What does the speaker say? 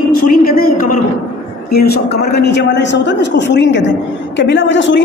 सुरीन कहते हैं कमर को, ये कमर का नीचे वाला हिस्सा होता है ना, इसको सुरीन कहते हैं। कि बिला वजह सुरीन।